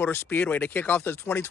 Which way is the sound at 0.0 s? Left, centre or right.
Centre.